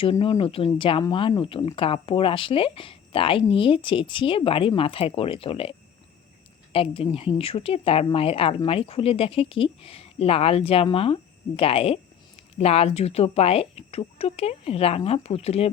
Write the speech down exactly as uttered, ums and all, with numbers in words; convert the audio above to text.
জন্য নতুন জামা, নতুন কাপড় আসলে তাই নিয়ে চেঁচিয়ে বাড়ি মাথায় করে তোলে। একদিন হিংসুটে তার মায়ের আলমারি খুলে দেখে কি লাল জামা গায়ে, লাল জুতো পায়ে, টুকটুকে রাঙা পুতুলের।